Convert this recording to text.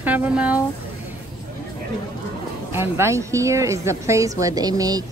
Caramel. And right here is the place where they make